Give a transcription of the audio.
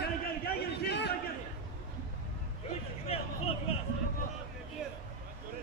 Gel gel gel gel gel gel.